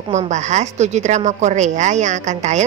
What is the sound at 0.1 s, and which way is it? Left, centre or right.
A woman's voice, right.